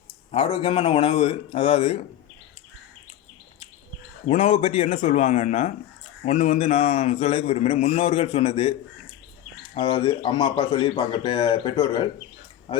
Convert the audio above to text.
ஆரோக்கியமான உணவு, அதாவது உணவை பற்றி என்ன சொல்லுவாங்கன்னா, ஒன்று வந்து நான் சொல்ல விரும்புகிறேன். முன்னோர்கள் சொன்னது, அதாவது அம்மா அப்பா சொல்லியிருப்பாங்க, பெற்றோர்கள். அது.